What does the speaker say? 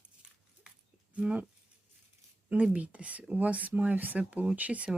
Ну, не бійтесь, у вас має все получитися.